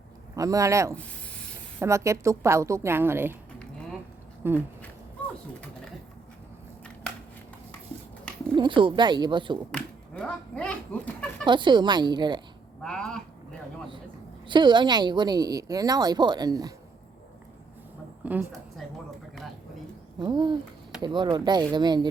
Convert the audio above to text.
เอาเมื่อแล้ว แล้วมาเก็บตุกเป่าตุกหยังอะไร โอ้สูบกันเลย ยังสูบได้อยู่บ่สูบ เออเนี่ยสูบ เขาซื้อใหม่เลยแหละ บ้าแล้วย้อนจะได้สูบ ซื้อเอาใหญ่กว่านี้อีกน้อยโพดอันน่ะ มันใส่โพรถไปก็ได้พอดี โอ้ยใส่บ่รถได้ก็แม่นอยู่